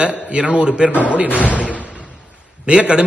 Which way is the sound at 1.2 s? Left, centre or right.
Left.